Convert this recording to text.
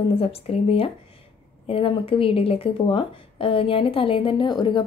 ഒന്ന് സബ്സ്ക്രൈബ് ചെയ്യുക. ഇനി നമുക്ക് വീഡിയോയിലേക്ക് പോവാം. ഞാൻ തലേന്ന് തന്നെ ഒരു കപ്പ്